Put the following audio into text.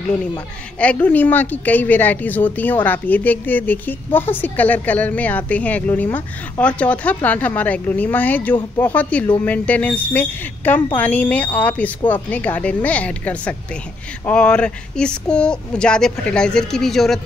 Aglaonema. Aglaonema की कई varieties होती हैं और आप ये देखिए बहुत से कलर कलर में आते हैं एग्लोनिमा। और चौथा प्लांट हमारा एग्लोनिमा है जो बहुत ही लो मेंटेनेंस में, कम पानी में आप इसको अपने गार्डन में ऐड कर सकते हैं और इसको ज़्यादा फर्टिलाइज़र की भी ज़रूरत।